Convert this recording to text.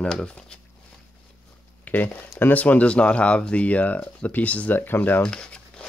Out of. Okay, and this one does not have the pieces that come down.